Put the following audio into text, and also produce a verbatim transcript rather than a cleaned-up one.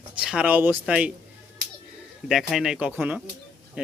ছাড়া অবস্থায় দেখায় নাই কখনো।